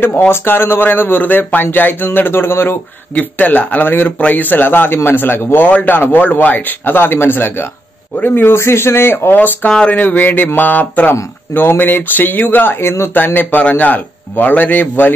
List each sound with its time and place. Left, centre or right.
0.3 s a man's voice: left
3.2 s a man's voice: left
8.5 s speech: left
9.7 s speech: centre
9.9 s a man's voice: left
12.8 s speech: left
13.1 s a man's voice: left